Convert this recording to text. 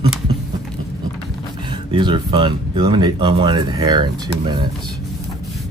These are fun. Eliminate unwanted hair in 2 minutes.